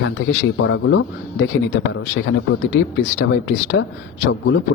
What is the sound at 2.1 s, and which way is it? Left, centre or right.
Speech, left.